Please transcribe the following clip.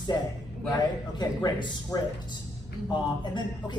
Stay, right? Okay, great. Script. And then, okay,